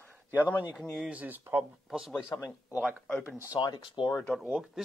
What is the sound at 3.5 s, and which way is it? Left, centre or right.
Speech, left.